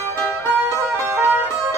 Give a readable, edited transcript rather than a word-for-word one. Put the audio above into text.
(no speech)